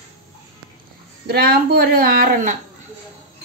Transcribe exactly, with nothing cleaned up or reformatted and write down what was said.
ഗ്രാമ്പു ഒരു ആറെണ്ണം.